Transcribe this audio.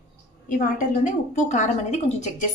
ఈ వాటర్లోనే ఉప్పు కారం అనేది కొంచెం చెక్.